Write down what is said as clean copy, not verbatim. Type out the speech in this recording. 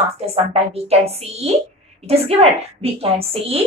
After some time we can see, it is given, we can see.